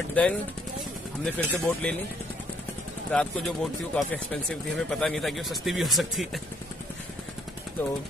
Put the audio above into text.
Then हमने फिर से बोट ले ली। रात को जो बोट थी वो काफ़ी एक्सपेंसिव थी, हमें पता नहीं था कि वो सस्ती भी हो सकती है। तो।